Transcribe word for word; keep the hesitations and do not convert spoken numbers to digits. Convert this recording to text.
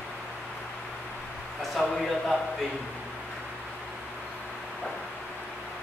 Kasawiyata pein.